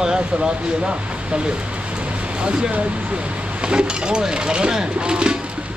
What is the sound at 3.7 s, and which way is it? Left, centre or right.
Speech, right.